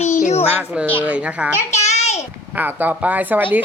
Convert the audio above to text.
เก่งมากเลยนะคะ ต่อไปสวัสดี